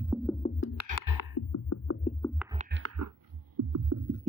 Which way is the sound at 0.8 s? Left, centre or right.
Left.